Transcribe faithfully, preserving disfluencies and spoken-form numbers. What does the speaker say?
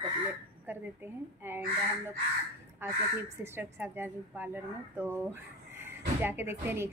कर ले कर देते हैं। एंड हम लोग आज अपनी सिस्टर के साथ जा रही हूँ पार्लर में, तो जाके देखते हैं।